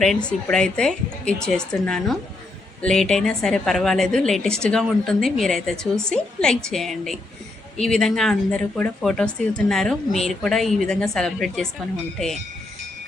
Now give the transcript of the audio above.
Friends, ఇప్పుడైతే ఇది చేస్తున్నాను. లేట్ అయినా సరే పర్వాలేదు, లేటెస్ట్గా ఉంటుంది. మీరైతే చూసి లైక్ చేయండి. ఈ విధంగా అందరూ కూడా ఫొటోస్ దిగుతున్నారు. మీరు కూడా ఈ విధంగా సెలబ్రేట్ చేసుకొని ఉంటే.